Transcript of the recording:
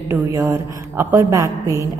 To your upper back pain.